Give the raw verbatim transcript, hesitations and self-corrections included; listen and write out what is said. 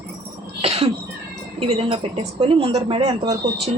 ఈ విధంగా పెట్టేసుకొని ముందర మెడ ఎంతవరకు వచ్చిందో.